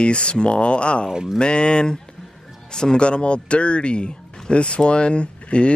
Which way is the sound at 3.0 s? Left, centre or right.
Left.